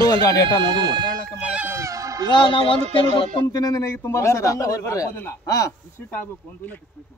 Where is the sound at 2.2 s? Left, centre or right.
Left.